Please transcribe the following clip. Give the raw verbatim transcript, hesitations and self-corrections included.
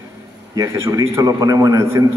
Y a Jesucristo lo ponemos en el centro.